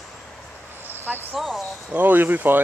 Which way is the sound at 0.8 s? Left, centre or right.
Right.